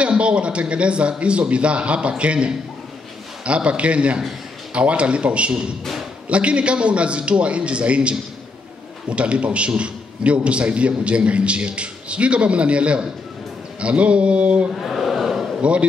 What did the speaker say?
Ambao wanatengeneza hizo bidhaa hapa Kenya hawatalipa ushuru, lakini kama unazitoa nchi za nje utalipa ushuru, ndio utusaidie kujenga nchi yetu. Sijui kama mnanielewa. Hello? God.